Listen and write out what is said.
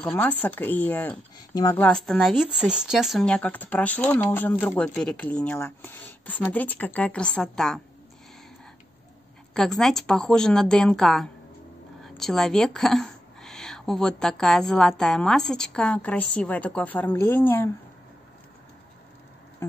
Масок и не могла остановиться. Сейчас у меня как-то прошло, но уже на другой переклинило. Посмотрите, какая красота. Как, знаете, похоже на ДНК человека. Вот такая золотая масочка, красивое такое оформление.